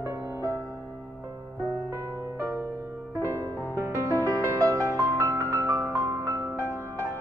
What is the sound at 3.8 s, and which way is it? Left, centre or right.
Music, right.